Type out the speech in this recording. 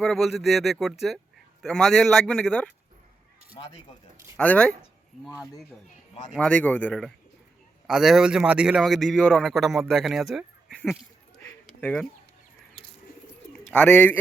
পরে বলছে দিয়ে দে করছে। তো মাঝে লাগবে নাকি তোর? আজে ভাই মাদি কবুতর এটা। আজয় ভাই বলছে মাদি হলে আমাকে দিবি, ওর অনেক কটা মদ্দা এখানে আছে। দেখুন। আর এই।